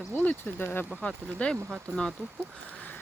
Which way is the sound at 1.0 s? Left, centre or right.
Centre.